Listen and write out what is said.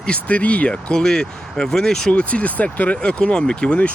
Істерія, коли винищували цілі сектори економіки, винищували.